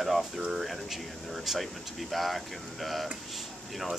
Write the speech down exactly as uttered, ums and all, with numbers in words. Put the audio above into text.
Off their energy and their excitement to be back, and uh, you know.